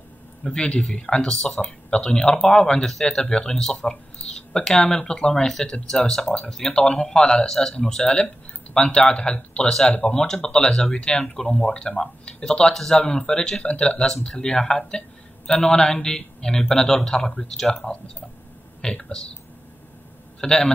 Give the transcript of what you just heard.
V dV عند الصفر بيعطيني 4، وعند الثيتا بيعطيني 0. بكامل بتطلع معي الثيتا بتساوي 37. طبعا هو حال على أساس إنه سالب، طبعا أنت عادي حال طلع سالب أو موجب بتطلع زاويتين بتكون أمورك تمام. إذا طلعت الزاوية منفرجة فأنت لا، لازم تخليها حادة، لأنه أنا عندي يعني البنادول بتحرك بالاتجاه هذا مثلا هيك بس. فدائما.